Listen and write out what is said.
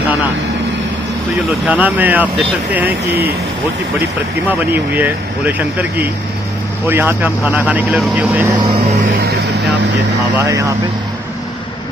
लुधियाना। तो ये लुधियाना में आप देख सकते हैं कि बहुत ही बड़ी प्रतिमा बनी हुई है भोले शंकर की, और यहाँ पे हम खाना खाने के लिए रुके हुए हैं। और देख सकते हैं आप, ये ढाबा है यहाँ पे।